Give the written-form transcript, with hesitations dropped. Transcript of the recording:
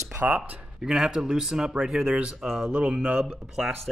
Popped. You're gonna have to loosen up right here. There's a little nub of plastic.